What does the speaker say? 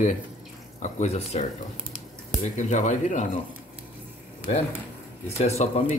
A coisa certa, ó. Você vê que ele já vai virando, ó. Tá vendo? Isso é só para medir.